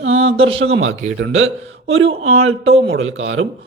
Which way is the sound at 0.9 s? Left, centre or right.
Right.